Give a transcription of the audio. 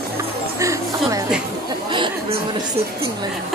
Belum udah syuting lagi.